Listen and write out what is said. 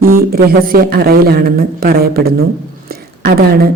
ഈ രഹസ്യ അറയിലാണെന്ന് പറയപ്പെടുന്നു. അതാണ്.